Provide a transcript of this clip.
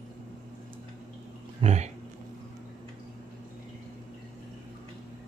اهي.